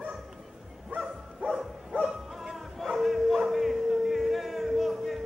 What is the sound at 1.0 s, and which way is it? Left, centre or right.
Dog, centre.